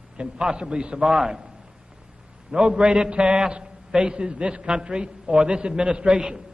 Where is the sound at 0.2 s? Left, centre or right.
Right.